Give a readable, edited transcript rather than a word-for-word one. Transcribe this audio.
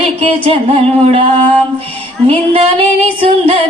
చందనుడా, నిందలేని సుందర.